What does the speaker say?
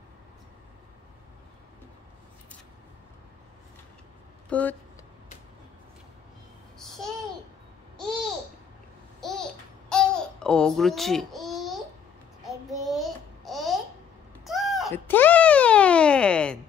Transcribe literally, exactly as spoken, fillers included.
Put. C E E A 어, 그렇지. E B A Ten.